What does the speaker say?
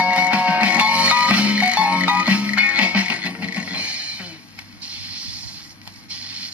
(no speech)